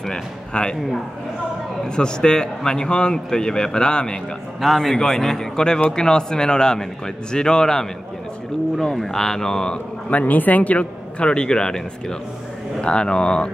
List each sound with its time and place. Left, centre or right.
0.0 s speech: centre
2.0 s a man's voice: centre
4.6 s a man's voice: centre
8.7 s a man's voice: centre
10.0 s a man's voice: left